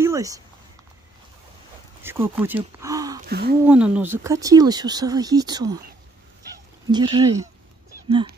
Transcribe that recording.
Сколько у тебя... Вон оно, закатилось у совы яйцо. Держи. На.